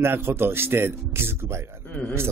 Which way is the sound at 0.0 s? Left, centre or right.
Right.